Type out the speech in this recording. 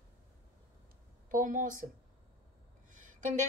봄옷음. 근데